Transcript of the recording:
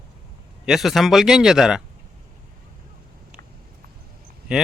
યશુ, સંપલ ક્યાં ગયા તારા? હે?